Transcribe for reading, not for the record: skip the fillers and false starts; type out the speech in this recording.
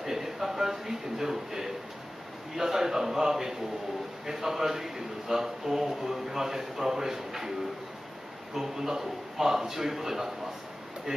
で、Enterprise 2.0って言い出されたのが、Enterprise 2.0 The Dawn of Emergent Collaboration っていう論文だと、まあ、一応いうことになってます。で、